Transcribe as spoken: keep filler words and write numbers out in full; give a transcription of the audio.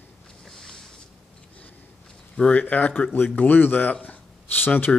Very accurately glue that center.